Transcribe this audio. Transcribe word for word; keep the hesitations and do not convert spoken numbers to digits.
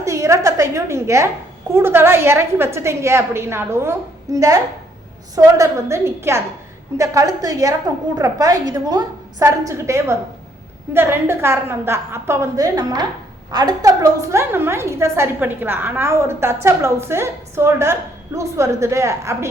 இறக்கத்தையும் நீங்கள் கூடுதலாக இறக்கி வச்சுட்டீங்க அப்படின்னாலும் இந்த ஷோல்டர் வந்து நிற்காது. இந்த கழுத்து இறக்கம் கூடுறப்ப இதுவும் சரிஞ்சுக்கிட்டே வரும். இந்த ரெண்டு காரணம்தான். அப்போ வந்து நம்ம அடுத்த ப்ளவுஸில் நம்ம இதை சரி பண்ணிக்கலாம். ஆனால் ஒரு தச்ச blouse shoulder loose வருது அப்படி.